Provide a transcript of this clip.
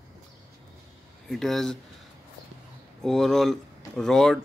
It has overall rod.